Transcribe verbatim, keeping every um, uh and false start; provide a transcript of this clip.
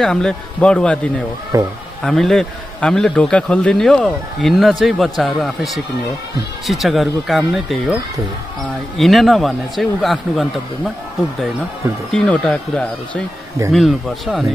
हामीले बढुवा दिने हो, हामीले हामीले ढोका खोलिदिने हो, हिँड्न चाहिँ बच्चाहरू आफै सिक्ने हो। शिक्षकहरूको काम नै त्यही हो। हिँडेन भने चाहिँ ऊ आफ्नो गन्तव्यमा पुग्दैन। तिनवटा कुराहरू चाहिँ मिल्नुपर्छ। अनि।